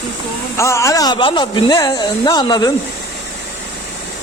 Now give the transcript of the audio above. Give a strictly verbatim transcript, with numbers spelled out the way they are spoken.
Aa, Ali abi anlat bir ne ne anladın?